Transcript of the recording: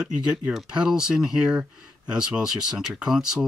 You get your pedals in here, as well as your center console.